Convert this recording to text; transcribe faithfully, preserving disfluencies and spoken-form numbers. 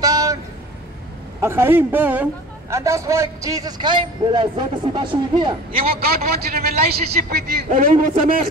Found. החיים בו, And that's why Jesus came. וזאת הסיבה שהוא הגיע. He, God wanted a relationship with you. אלוהים רוצה מערכת.